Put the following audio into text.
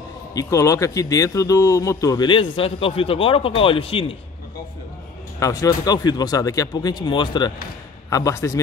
E coloca aqui dentro do motor, beleza? Você vai trocar o filtro agora ou colocar óleo, Chine? Trocar o filtro. Ah, o Chine vai trocar o filtro, moçada. Daqui a pouco a gente mostra abastecimento.